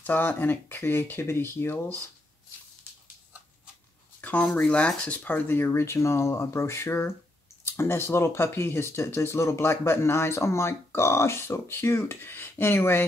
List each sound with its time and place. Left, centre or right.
0.0 s speech: left
4.2 s a sound: centre
4.5 s rub: centre
4.7 s speech: centre